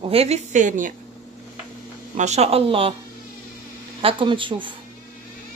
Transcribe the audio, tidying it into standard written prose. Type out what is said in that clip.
وهذه الثانية ما شاء الله، هاكم تشوفوا.